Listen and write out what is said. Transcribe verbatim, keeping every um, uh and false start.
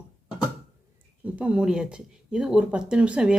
இப்போ மூடியாச்சு. இது ஒரு பத்து நிமிஷம். வே.